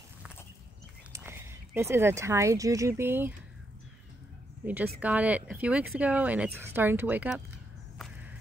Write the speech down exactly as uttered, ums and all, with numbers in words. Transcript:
This is a Thai jujube. We just got it a few weeks ago and it's starting to wake up.